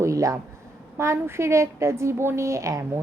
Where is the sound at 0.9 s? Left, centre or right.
Right.